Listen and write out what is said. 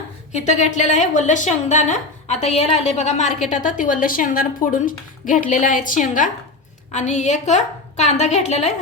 इथं घेतलेलं आहे वल्ल शेंगदाणा. आता यायला आले बघा मार्केट, आता ती वल्ल शेंगदाणा फोडून घेतलेले आहेत शेंगा. आणि एक कांदा घेतलेला आहे.